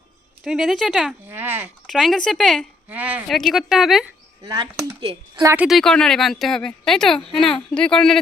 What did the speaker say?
তুমি বেঁধেছো এটা? হ্যাঁ। ট্রায়াঙ্গেল শেপে? হ্যাঁ। এবার কি করতে হবে? লাঠিতে। লাঠি দুই কর্নারে বাঁধতে হবে, তাই তো? হ্যাঁ না, দুই কর্নারে।